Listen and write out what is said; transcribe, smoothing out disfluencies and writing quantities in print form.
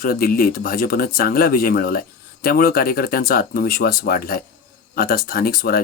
दिल्लीत भाजपनं चांगला विजय मिळवलाय. त्यामुळे कार्यकर्त्यांचा आत्मविश्वास वाढलाय. आता स्थानिक स्वराज्य.